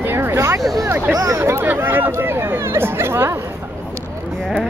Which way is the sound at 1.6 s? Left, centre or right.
Right.